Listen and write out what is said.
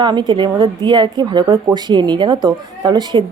আমি তেলের মধ্যে দিয়ে আর কি ভালো করে কষিয়ে নিই, জানো তো, তাহলে সেদ্ধ।